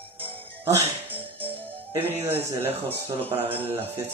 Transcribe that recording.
Ay, he venido desde lejos solo para ver la fiesta.